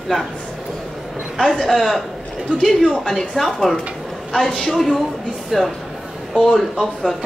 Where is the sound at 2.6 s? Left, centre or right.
Centre.